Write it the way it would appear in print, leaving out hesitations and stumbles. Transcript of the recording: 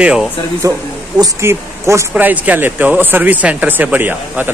हो तो उसकी कॉस्ट प्राइस क्या लेते हो सर्विस सेंटर से बढ़िया? मतलब।